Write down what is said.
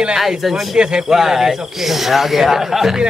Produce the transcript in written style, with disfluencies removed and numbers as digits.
爱珍惜。 Volunteers happy like this, okay. Okay.